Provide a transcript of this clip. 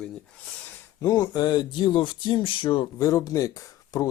Ну, діло в тім, що виробник.